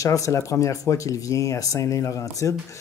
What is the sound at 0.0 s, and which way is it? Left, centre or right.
Speech, left.